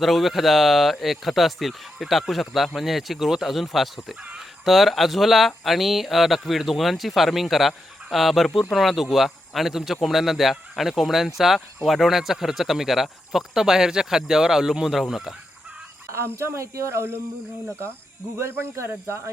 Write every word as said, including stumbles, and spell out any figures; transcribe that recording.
द्रव्य खता एक खतं असतील ते टाकू शकता, म्हणजे ह्याची ग्रोथ अजून फास्ट होते. तर अझोला आणि अ, डकवीड दोघांची फार्मिंग करा, अ, भरपूर प्रमाणात उगवा आणि तुमच्या कोंबड्यांना द्या आणि कोंबड्यांचा वाढवण्याचा खर्च कमी करा. फक्त बाहेरच्या खाद्यावर अवलंबून राहू नका. आमच्या माहितीवर अवलंबून राहू नका, गुगल पण करत जा.